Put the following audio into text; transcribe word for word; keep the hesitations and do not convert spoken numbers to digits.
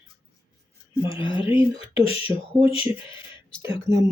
Маргарин, хто що хоче. Ось так.